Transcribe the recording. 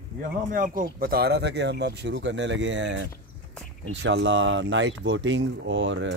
यहाँ मैं आपको बता रहा था कि हम अब शुरू करने लगे हैं इंशाल्लाह नाइट बोटिंग और।